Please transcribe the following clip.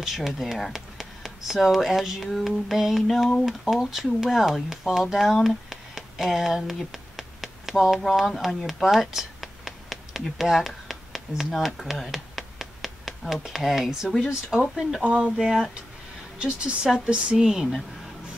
There. So as you may know all too well, you fall down and you fall wrong on your butt, your back is not good. Okay, so we just opened all that just to set the scene.